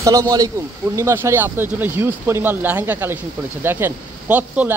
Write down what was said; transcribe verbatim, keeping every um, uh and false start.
আসসালামু আলাইকুম। পূর্ণিমা শাড়ি আপনাদের জন্য হিউজ পরিমাণ লেহেঙ্গা কালেকশন করেছে। দেখেন কত।